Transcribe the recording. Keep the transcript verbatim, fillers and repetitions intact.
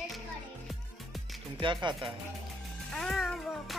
तुम क्या खाता है? हाँ, वो।